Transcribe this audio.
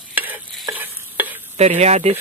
तर हे आधीच.